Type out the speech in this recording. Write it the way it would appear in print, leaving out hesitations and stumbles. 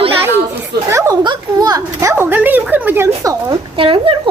ได แล้วผมก็กลัว แล้วผมก็รีบขึ้นมาชั้นสองจากนั้นเพื่อนผม